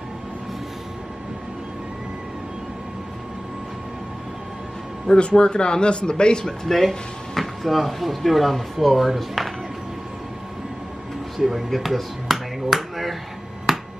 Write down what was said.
We're just working on this in the basement today, so let's do it on the floor. Just see if we can get this mangled in there.